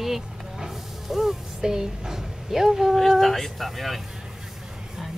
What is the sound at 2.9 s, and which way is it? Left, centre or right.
Speech, centre.